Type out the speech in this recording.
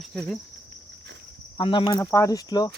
ఇది అందమైన ఫారెస్ట్లో.